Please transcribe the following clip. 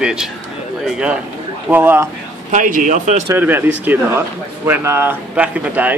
Bitch. There you go. Well, Pagey, I first heard about this kid, right, when back in the day,